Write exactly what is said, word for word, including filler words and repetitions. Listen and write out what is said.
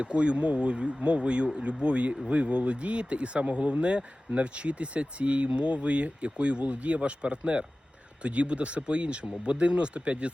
Якою мовою, мовою любові ви володієте, і саме головне — навчитися цієї мови, якою володіє ваш партнер. Тоді буде все по-іншому, бо дев'яносто п'ять відсотків.